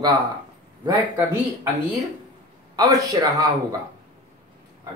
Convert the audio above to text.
वह कभी अमीर अवश्य रहा होगा।